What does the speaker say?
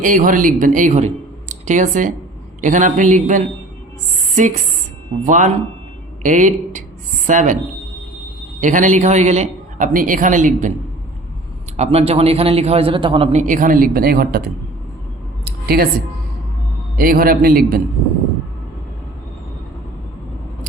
এই ঘরে লিখবেন, এই ঘরে, ঠিক আছে। এখানে আপনি লিখবেন 6187। এখানে লেখা হয়ে গেলে আপনি এখানে লিখবেন। আপনার যখন এখানে লেখা হয়ে যাবে তখন আপনি এখানে লিখবেন, এই ঘরটাতে, ঠিক আছে। এই ঘরে আপনি লিখবেন।